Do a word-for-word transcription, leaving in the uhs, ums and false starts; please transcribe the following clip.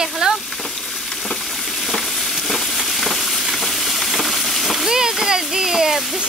देख लो।